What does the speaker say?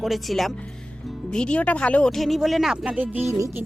করেছিলাম। ভিডিওটা ভালো ওঠেনি বলে না আপনাদের দিইনি, কিন্তু।